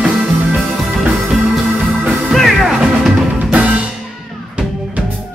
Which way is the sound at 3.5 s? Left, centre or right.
Right.